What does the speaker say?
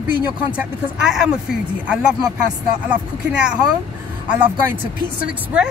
Be in your contact because I am a foodie. I love my pasta. I love cooking it at home. I love going to Pizza Express.